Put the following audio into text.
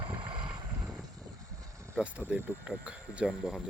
রাস্তা দিয়ে টুকটাক যানবাহন।